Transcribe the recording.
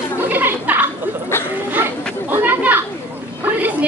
入った。はい、お腹、これですね。